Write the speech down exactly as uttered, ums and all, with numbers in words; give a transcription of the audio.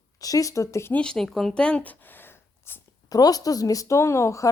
Чисто технічний контент, просто змістовного.